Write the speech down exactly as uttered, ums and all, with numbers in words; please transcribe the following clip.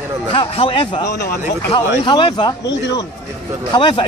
How, however, No, no, I'm how, however, holding on. However,